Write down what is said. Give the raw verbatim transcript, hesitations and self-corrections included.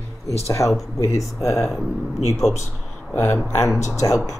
Is to help with um, new pubs um, and to help.